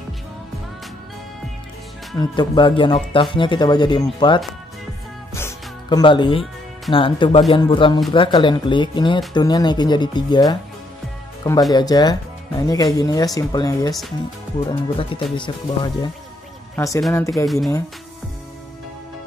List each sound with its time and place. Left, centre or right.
2.1 s speech: centre
5.3 s music: centre
6.9 s speech: centre
11.7 s speech: centre